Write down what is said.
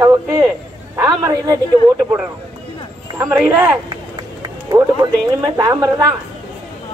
தாமரையில நீங்க ஓட்டு போடணும். தாமரையில ஓட்டு போடணும். இனிமே தாமரை தான்.